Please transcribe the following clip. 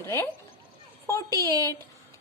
148.